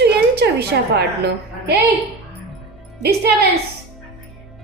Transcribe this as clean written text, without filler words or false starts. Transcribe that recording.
ಎಂಚ ವಿಷ ಪಾಡ್ನು? ಏಯ್, ಡಿಸ್ಟರ್ಬೆನ್ಸ್.